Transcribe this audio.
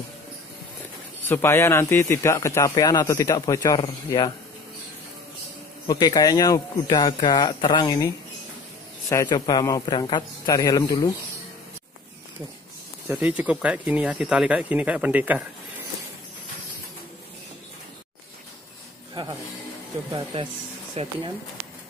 Supaya nanti tidak kecapean atau tidak bocor ya. Oke, kayaknya udah agak terang ini. Saya coba mau berangkat, cari helm dulu. Tuh. Jadi cukup kayak gini ya, ditali kayak gini kayak pendekar. Coba tes settingan.